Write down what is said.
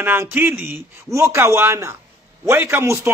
ankili, wo kawana. Waika.